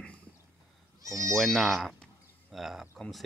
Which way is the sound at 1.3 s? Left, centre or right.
Centre.